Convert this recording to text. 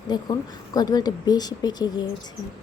দেখুন কদবেলটা বেশি পেকে গিয়েছে।